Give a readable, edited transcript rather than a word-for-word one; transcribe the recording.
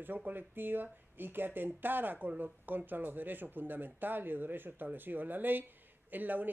Colectiva y que atentara contra los derechos fundamentales y los derechos establecidos en la ley. Es la única.